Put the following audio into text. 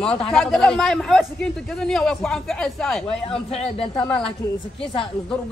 Kaa gadan maayo, maxaa sakiinta gadaniya, way ku anficaysaa. Way anficay beentaamaa, laakiin sakiinsa nusdar.